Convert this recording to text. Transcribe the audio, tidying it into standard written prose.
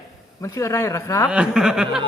มันคืออะไรเหรอครับ